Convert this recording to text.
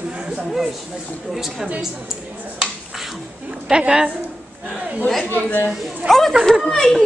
Who's Becca. Oh, it's mine!